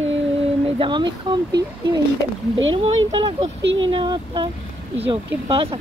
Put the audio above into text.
Me llama mis compis y me dicen, ven un momento a la cocina, tal. Y yo, ¿qué pasa?